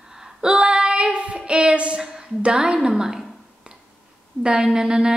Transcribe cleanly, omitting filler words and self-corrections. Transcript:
Life is dynamite. Dynamite.